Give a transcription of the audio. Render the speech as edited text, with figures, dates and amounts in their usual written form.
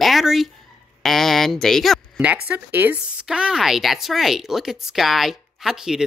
battery. And there you go. Next up is Sky. That's right. Look at Sky. How cute is